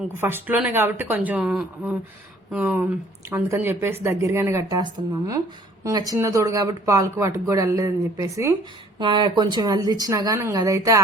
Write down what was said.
ఫస్ట్లోనే కాబట్టి కొంచెం అందుకని చెప్పేసి దగ్గరగానే కట్టేస్తున్నాము. ఇంకా చిన్న దూడ కాబట్టి పాలకు వాటికి కూడా వెళ్ళలేదని చెప్పేసి కొంచెం వెళ్దిచ్చినా కానీ ఇంకా అదైతే.